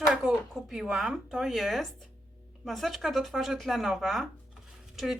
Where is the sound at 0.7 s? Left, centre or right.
Centre.